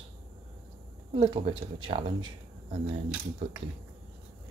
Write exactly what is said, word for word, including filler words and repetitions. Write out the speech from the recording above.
A little bit of a challenge, and then you can put the